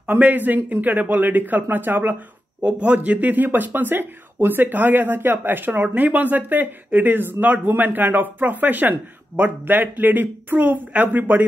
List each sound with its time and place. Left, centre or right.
0.1 s speech: right